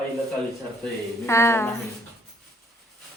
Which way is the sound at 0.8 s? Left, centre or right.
Centre.